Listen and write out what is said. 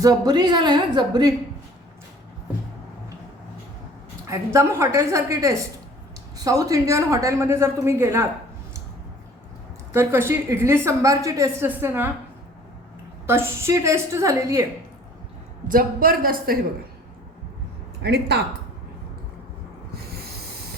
जबरी झालं आहे जबरी, एकदम हॉटेलसारखी टेस्ट. साऊथ इंडियन हॉटेलमध्ये जर तुम्ही गेलात तर कशी इडली सांबारची टेस्ट असते ना, तशी टेस्ट झालेली आहे. जबरदस्त. हे बघा, आणि ताक.